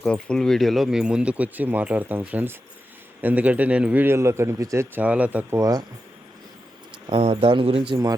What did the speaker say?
ఒక ఫుల్ వీడియోలో మీ ముందుకు వచ్చి మాట్లాడతాను ఫ్రెండ్స్. ఎందుకంటే నేను వీడియోలో కనిపించే చాలా తక్కువ. దాని గురించి.